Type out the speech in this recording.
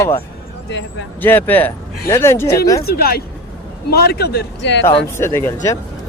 Var. CHP. CHP. Neden CHP? Cemil Tugay. Markadır. CHP. Tamam, size de geleceğim.